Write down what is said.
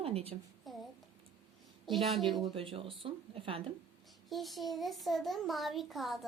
Anneciğim? Evet. Gülen bir Uğur böceği olsun. Efendim? Yeşili, sarı, mavi kaldı.